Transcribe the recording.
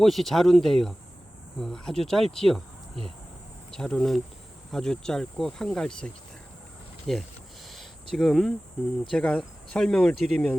이것이 자루인데요. 아주 짧지요. 예. 자루는 아주 짧고 황갈색이다. 예. 지금 제가 설명을 드리면.